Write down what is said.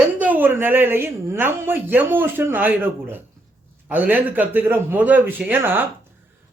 எந்த ஒரு நிலையிலையும் நம்ம எமோஷன் ஆகிடக்கூடாது. அதுலேருந்து கற்றுக்கிற முதல் விஷயம். ஏன்னா